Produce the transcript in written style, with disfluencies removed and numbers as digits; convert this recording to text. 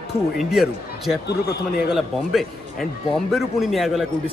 ଇଣ୍ଡିଆରୁ ଜୟପୁରରୁ ପ୍ରଥମେ ନିଆଗଲା ବମ୍ବେ, ଆଣ୍ଡ ବମ୍ବେରୁ ପୁଣି ନିଆଗଲା କେଉଁଠି?